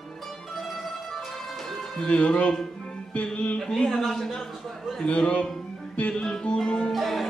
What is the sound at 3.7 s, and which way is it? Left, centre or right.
Speech, centre.